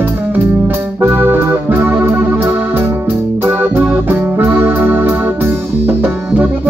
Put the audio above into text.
(no speech)